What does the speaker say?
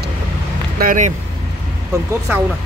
Đây anh em, phần cốp sau nè.